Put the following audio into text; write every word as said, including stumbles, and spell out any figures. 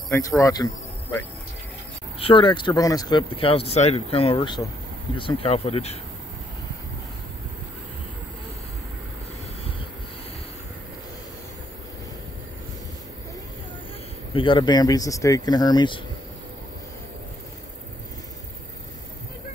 Thanks for watching. Bye. Short extra bonus clip. The cows decided to come over, so you get some cow footage. We got a Bambi's, a steak, and a Hermes.